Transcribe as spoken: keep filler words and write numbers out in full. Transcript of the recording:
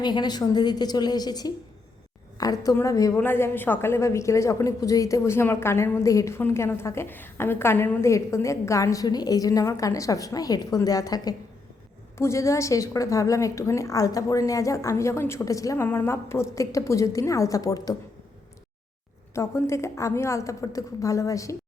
আমি এখানে সন্ধে দিতে চলে এসেছি। আর তোমরা ভেবো না যে আমি সকালে বা বিকেলে যখনই পুজো দিতে বসি আমার কানের মধ্যে হেডফোন কেন থাকে। আমি কানের মধ্যে হেডফোন দিয়ে গান শুনি, এই জন্য আমার কানে সবসময় হেডফোন দেওয়া থাকে। পুজো দেওয়া শেষ করে ভাবলাম একটুখানি আলতা পরে নেওয়া যাক। আমি যখন ছোটো ছিলাম আমার মা প্রত্যেকটা পুজোর দিনে আলতা পরতো, তখন থেকে আমিও আলতা পরতে খুব ভালোবাসি।